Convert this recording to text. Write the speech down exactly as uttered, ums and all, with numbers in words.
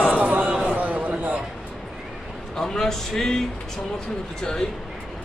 আমরা সেই সংগঠন হতে চাই।